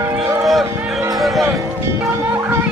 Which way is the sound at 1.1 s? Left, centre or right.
Centre.